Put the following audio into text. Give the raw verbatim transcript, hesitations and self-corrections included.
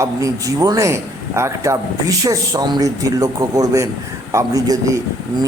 আপনি জীবনে একটা বিশেষ সমৃদ্ধির লক্ষ্য করবেন। আপনি যদি।